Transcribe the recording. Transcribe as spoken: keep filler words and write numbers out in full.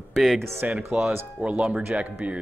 Big Santa Claus or lumberjack beard.